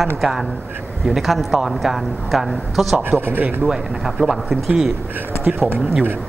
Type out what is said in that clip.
ขั้นตอนการทดสอบตัวผมเองด้วยนะครับระหว่างพื้นที่ที่ผมอยู่